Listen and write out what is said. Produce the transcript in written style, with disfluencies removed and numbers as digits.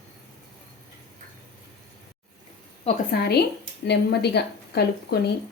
ఒకసారి నెమ్మదిగా కలుపుకొని.